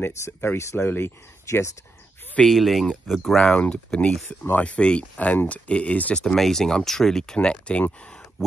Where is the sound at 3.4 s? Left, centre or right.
Left.